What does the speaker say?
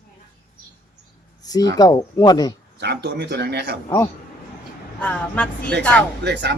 49 งวดนี่ สามตัวมีตัวไหนแน่ครับ เอา มัก 49 เลขสาม